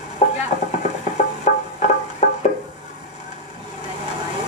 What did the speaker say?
जा।